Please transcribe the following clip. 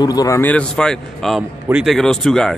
Zurdo Ramirez's fight. What do you think of those two guys?